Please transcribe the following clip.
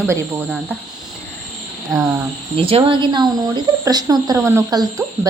ಬರಿಬೋದಾ ಅಂತ. ನಿಜವಾಗಿ ನಾವು ನೋಡಿದರೆ ಪ್ರಶ್ನೋತ್ತರವನ್ನು ಕಲಿತು.